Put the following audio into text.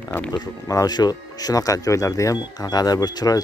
Bir mana shunaqa joylarda ham qanaqadir bir chiroyli.